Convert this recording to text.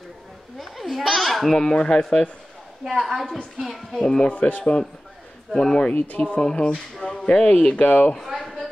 Yeah. One more high five. Yeah, I just can't take One more fist bump. One more ET phone home. There you go.